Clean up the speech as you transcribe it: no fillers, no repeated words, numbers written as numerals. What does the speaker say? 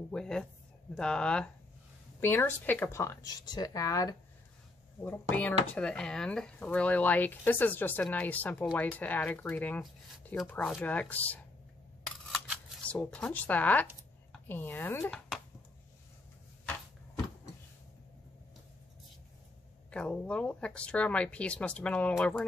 With the Banners Pick-a-Punch to add a little banner to the end. I really like, this is just a nice simple way to add a greeting to your projects. So we'll punch that, and got a little extra. My piece must have been a little over an